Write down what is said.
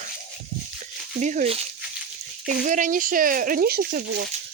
Бігають. Якби раніше це було,